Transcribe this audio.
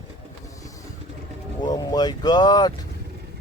Oh my God.